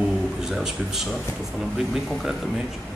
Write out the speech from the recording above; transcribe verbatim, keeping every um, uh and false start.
Israel Espírito Santo, estou falando bem, bem concretamente.